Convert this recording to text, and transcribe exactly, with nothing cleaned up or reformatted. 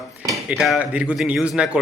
এটা দীর্ঘদিন ইউজ না।